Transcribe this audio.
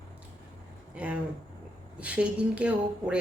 সেই দিনকে ও পরে।